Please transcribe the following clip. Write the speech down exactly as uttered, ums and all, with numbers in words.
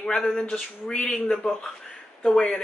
Rather than just reading the book the way it